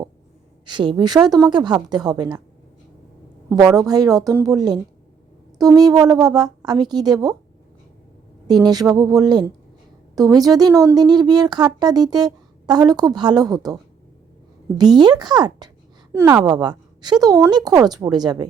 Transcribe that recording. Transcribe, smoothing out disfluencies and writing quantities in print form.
সে বিষয়ে তোমাকে ভাবতে হবে না। বড় ভাই রতন বললেন, তুমিই বলো বাবা, আমি কি দেব? দীনেশবাবু বললেন, তুমি যদি নন্দিনীর বিয়ের খাটটা দিতে তাহলে খুব ভালো হতো। বিয়ের খাট? না বাবা, সে তো অনেক খরচ পড়ে যাবে।